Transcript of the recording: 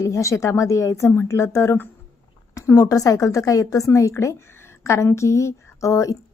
ह्या शेतामध्ये यायचं म्हटलं तर मोटरसायकल तर काही येतच नाही इकडे, कारण की.